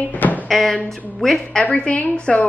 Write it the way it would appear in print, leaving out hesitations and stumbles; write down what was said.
And with everything, so